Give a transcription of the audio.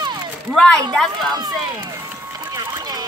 Right, that's what I'm saying.